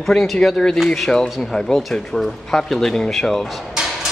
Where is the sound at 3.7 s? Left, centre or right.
Centre.